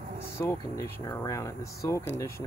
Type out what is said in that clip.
soil conditioner around it. The soil conditioner